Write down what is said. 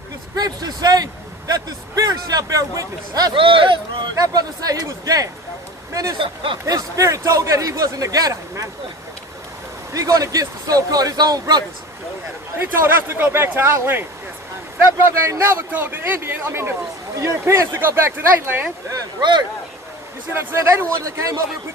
The scriptures say that the spirit shall bear witness. That's right. That brother say he was Gad. Man, his spirit told that he wasn't a Gadite, man. He going against the so-called his own brothers. He told us to go back to our land. That brother ain't never told the Indian, I mean the Europeans to go back to their land. That's right. You see what I'm saying? They the ones that came over and put